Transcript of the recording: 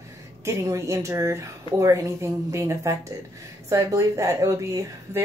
getting re-injured or anything being affected. So I believe that it would be very